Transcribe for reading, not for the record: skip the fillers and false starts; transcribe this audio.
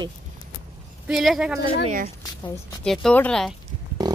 पीले से कलर में है, ये तोड़ रहा है।